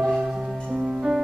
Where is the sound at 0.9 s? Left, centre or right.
Centre.